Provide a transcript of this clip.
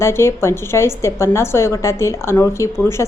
अंदाजे 45 ते 50 वयोगटातील अनोळखी पुरुष.